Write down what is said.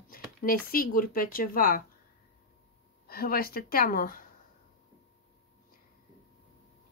Nesiguri pe ceva. Vă este teamă.